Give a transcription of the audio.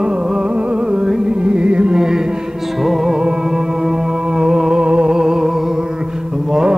Halimi sorma.